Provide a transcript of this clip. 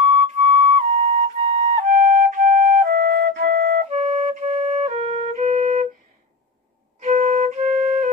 (no speech)